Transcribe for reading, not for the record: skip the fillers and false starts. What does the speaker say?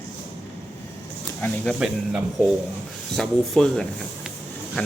อันนี้ก็เป็นลำโพงซับวูเฟอร์นะครับ